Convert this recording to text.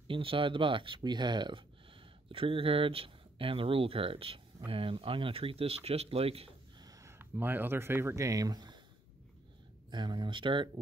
Inside the box, we have the trigger cards and the rule cards. And I'm going to treat this just like my other favorite game. And I'm going to start